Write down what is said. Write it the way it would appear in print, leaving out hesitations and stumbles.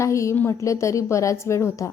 नाही म्हटले तरी बराच वेळ होता.